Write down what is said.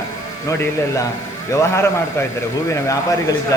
ನೋಡಿ, ಇಲ್ಲೆಲ್ಲ ವ್ಯವಹಾರ ಮಾಡ್ತಾ ಇದ್ದಾರೆ, ಹೂವಿನ ವ್ಯಾಪಾರಿಗಳಿದ್ದಾರೆ.